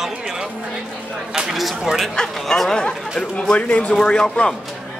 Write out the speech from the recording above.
Album, you know. Happy to support it. All right. And what are your names and where are y'all from?